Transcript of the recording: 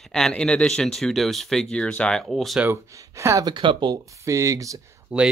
And in addition to those figures, I also have a couple figs.